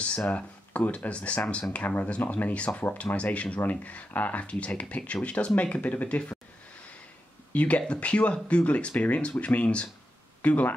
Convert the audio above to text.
Good as the Samsung camera. There's not as many software optimizations running after you take a picture, which does make a bit of a difference. You get the pure Google experience, which means Google.